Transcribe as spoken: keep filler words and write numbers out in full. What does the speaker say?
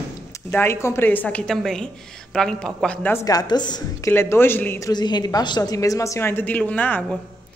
Daí comprei esse aqui também, pra limpar o quarto das gatas, que ele é dois litros e rende bastante, e mesmo assim eu ainda diluo na água.